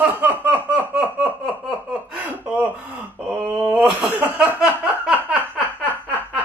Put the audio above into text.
Oh.